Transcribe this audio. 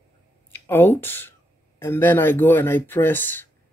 Alt, and then I go and I press